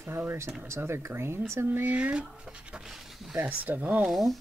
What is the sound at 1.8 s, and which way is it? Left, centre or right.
Speech, right.